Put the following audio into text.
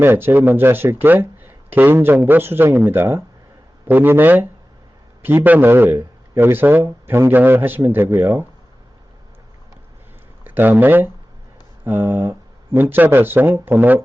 제일 먼저 하실 게 개인정보 수정입니다. 본인의 비번을 여기서 변경을 하시면 되고요. 그 다음에 문자 발송 번호.